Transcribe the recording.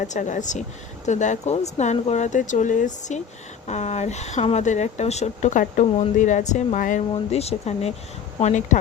কাছাকাছি। তো দেখো স্নান করাতে চলে এসেছি। আর আমাদের একটা ছোট্টখাট্ট মন্দির আছে, মায়ের মন্দির, সেখানে অনেক।